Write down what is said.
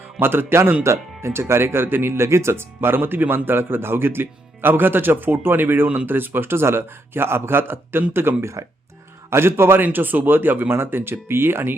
मात्र त्यानंतर त्यांच्या कार्यकर्त्यांनी लगेचच बारामती विमानतळाकडे धाव घेतली. अपघाताच्या फोटो आणि व्हिडिओ नंतर हे स्पष्ट झालं की हा अपघात अत्यंत गंभीर आहे. अजित पवार यांच्यासोबत या विमानात त्यांचे पीए आणि